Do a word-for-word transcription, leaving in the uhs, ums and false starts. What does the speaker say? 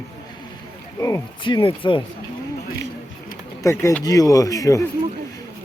Ну, ціни — це таке діло, що.